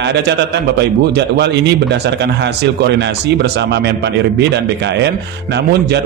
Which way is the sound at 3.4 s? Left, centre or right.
Right.